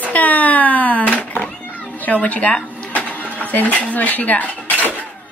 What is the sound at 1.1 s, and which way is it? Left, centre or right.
Cat, left.